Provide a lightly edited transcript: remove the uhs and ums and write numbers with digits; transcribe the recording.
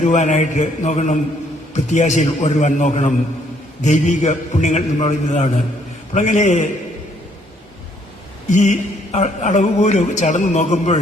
വളരുവാനായിട്ട് നോക്കണം, പ്രത്യാശയിൽ വളരുവാൻ നോക്കണം. ദൈവിക പുണ്യങ്ങൾ എന്ന് പറയുന്നതാണ്. അങ്ങനെ ഈ അളവ് പോലും ചടന്ന് നോക്കുമ്പോൾ.